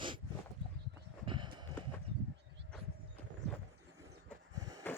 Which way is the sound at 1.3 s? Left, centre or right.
Right.